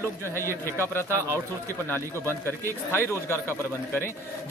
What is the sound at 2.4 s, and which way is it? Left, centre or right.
Speech, left.